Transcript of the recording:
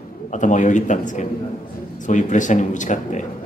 頭をよぎったんですけど、そういうプレッシャーにも打ち勝って。